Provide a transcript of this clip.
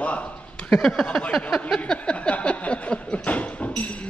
Lot. I'm like, you.